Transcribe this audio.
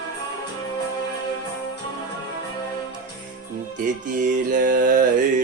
Dediler.